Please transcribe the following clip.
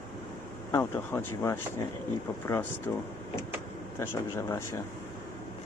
Auto chodzi właśnie i po prostu też ogrzewa się.